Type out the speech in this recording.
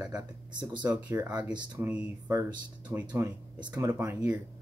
I got the sickle cell cure August 21st, 2020. It's coming up on a year.